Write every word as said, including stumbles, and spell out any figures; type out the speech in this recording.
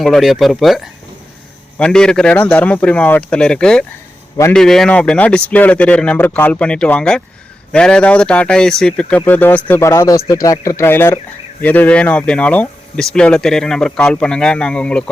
உங்களுடைய பொறுப்பு. வண்டி இருக்கிற இடம் தருமபுரி மாவட்டத்தில் இருக்குது. வண்டி வேணும் அப்படின்னா டிஸ்பிளேவில் தெரியிற நம்பருக்கு கால் பண்ணிவிட்டு வாங்க. வேறு ஏதாவது டாடா ஏஸ், பிக்கப்பு, தோஸ்து, படா தோஸ்து, டிராக்டர், ட்ரைலர் எது வேணும் அப்படின்னாலும் டிஸ்பிளேவில் தெரியிற நம்பருக்கு கால் பண்ணுங்கள். நாங்கள் உங்களுக்கு.